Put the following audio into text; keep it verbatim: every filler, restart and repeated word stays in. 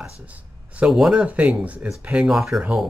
So one of the things is paying off your home.